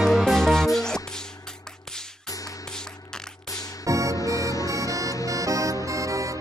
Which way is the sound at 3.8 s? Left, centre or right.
Right.